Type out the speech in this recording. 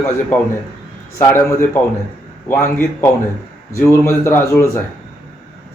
माझे पाहुणे आहेत, साड्यामध्ये पाहुणे आहेत, वांगीत पाहुणे आहेत, जेऊरमध्ये तर आजोळच आहे.